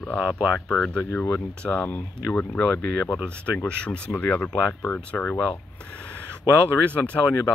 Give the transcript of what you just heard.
blackbird that you wouldn't really be able to distinguish from some of the other blackbirds very well. Well, the reason I'm telling you about